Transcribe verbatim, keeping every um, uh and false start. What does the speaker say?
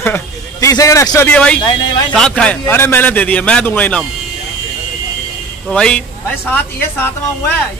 तीस second extra दिए भाई, नहीं नहीं भाई, सात खाए। अरे मैंने दे दिए, मैं दूंगा इनाम। तो भाई भाई सात, ये सातवां हुआ है।